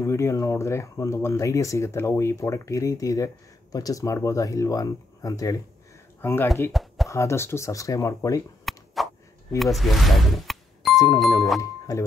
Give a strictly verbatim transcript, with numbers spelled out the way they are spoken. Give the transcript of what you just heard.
Video ನೋಡಿದ್ರೆ ಒಂದು ಒಂದು ಐಡಿಯಾ ಸಿಗುತ್ತಲ್ಲ, ಓ ಈ ಪ್ರಾಡಕ್ಟ್ ಈ ರೀತಿ ಇದೆ, ಪರ್ಚೇಸ್ ಮಾಡ್ಬೋದಾ ಇಲ್ವಾ ಅಂತೇಳಿ. ಹಾಗಾಗಿ ಆದಷ್ಟು ಸಬ್ಸ್ಕ್ರೈಬ್ ಮಾಡ್ಕೊಳ್ಳಿ. ವ್ಯೂವರ್ಸ್ಗೆ ಹೇಳ್ತಾ ಇದ್ದೀನಿ. ಸಿಗೋಣ ಮುಂದೆ ವಿಡಿಯೋದಲ್ಲಿ. ಅಲ್ಲಿ.